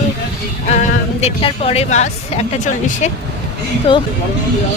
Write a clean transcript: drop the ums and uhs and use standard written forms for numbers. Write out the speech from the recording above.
1:30টার পরে বাস, 1:40-এ। তো।